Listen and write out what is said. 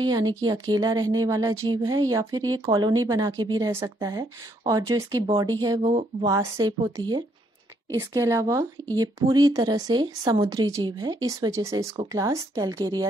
यानी कि अकेला रहने वाला जीव है, या फिर ये कॉलोनी बना के भी रह सकता है। और जो इसकी बॉडी है वो वास शेप होती है। इसके अलावा ये पूरी तरह से समुद्री जीव है, इस वजह से इसको क्लास कैलकेरिया